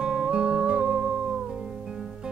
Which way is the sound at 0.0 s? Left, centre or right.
Centre.